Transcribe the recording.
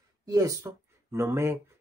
Y esto no me